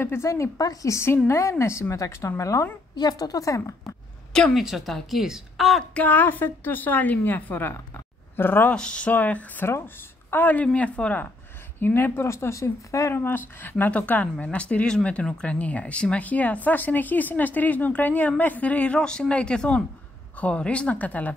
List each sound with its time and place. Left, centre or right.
0.0 s a woman's voice: left
3.0 s a woman's voice: left
4.6 s speech: centre
5.9 s speech: left
8.7 s a woman's voice: centre; by 13.1 s left
13.1 s a woman's voice: left